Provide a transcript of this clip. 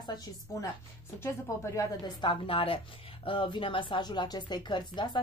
Asta și spune, succes după o perioadă de stagnare, vine mesajul acestei cărți. De asta.